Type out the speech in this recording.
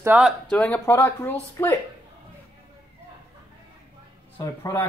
Start doing a product rule split. So product